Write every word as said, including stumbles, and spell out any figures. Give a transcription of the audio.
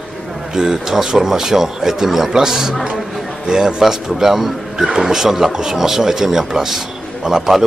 de transformation a été mis en place et un vaste programme de promotion de la consommation a été mis en place. On a parlé.